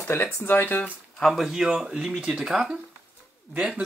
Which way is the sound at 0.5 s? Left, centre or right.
Left.